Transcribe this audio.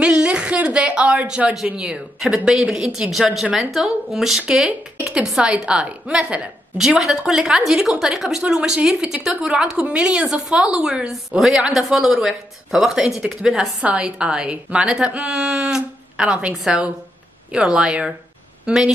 من الآخر they are judging you. تحب تبين بلي انت judgmental ومش كيك، اكتب side eye. مثلا تجي واحدة تقول لك عندي لكم طريقه باش تولوا مشاهير في تيك توك ولو عندكم millions of followers، وهي عندها follower واحد، فوقتها انت تكتب لها side eye، معناتها I don't think so، you're a liar. ماني.